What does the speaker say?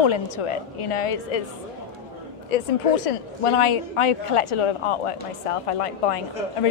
Into it. You know, it's important when I collect a lot of artwork myself. I like buying original.